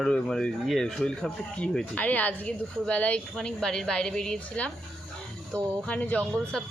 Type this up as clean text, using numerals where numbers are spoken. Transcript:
মানে ইয়ে শরীর খারাপটা কি হয়েছে? আরে আজকে দুপুরবেলায় একটুখানি বাড়ির বাইরে বেরিয়েছিলাম, তো ওখানে জঙ্গল।